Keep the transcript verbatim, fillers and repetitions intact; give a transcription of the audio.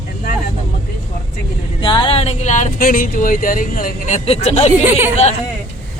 എന്നാലാ നമുക്ക് കുറച്ചെങ്കിലും ഒരു ഞാനാണെങ്കിൽ ആടെ എണീറ്റ് പോയിട്ടാ നിങ്ങൾ എങ്ങനെയാ?